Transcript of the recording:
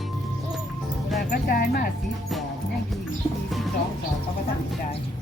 เวลาเขาจ่ายมา10 สอบยังอยู่อีก42 สอบเขาก็ต้องจ่าย.